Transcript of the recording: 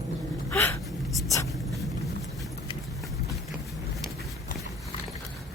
아, 진짜.